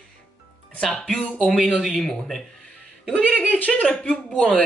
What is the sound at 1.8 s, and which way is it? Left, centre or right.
Speech, centre.